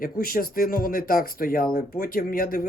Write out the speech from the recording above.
Якусь частину вони так стояли. Потім я дивилася.